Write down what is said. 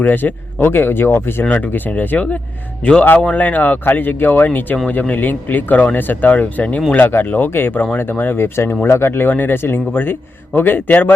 રહેશે. ઓકે, જે official notification રહેશે. ઓકે, જો આ ઓનલાઈન ખાલી જગ્યા હોય, નીચે મુજબની લિંક ક્લિક કરો અને સત્તાવાર વેબસાઇટની મુલાકાત લો. ઓકે, એ પ્રમાણે તમારે વેબસાઇટની મુલાકાત લેવાની રહેશે લિંક ઉપરથી. ઓકે, ત્યારબાદ.